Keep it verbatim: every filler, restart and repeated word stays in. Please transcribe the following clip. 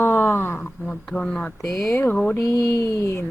মূর্ধন্যতে হরিণ।